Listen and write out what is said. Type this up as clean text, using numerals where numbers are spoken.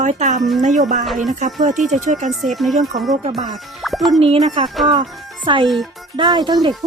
อยตามนโยบายนะคะ เพื่อที่จะช่วยกัน save ในเรื่องของโรคระบาด รุ่นนี้นะคะก็ใส่ได้ทั้งเด็ก